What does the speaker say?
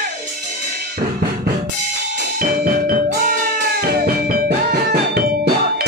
(no speech)